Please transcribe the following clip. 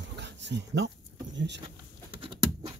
せーの。よいしょ。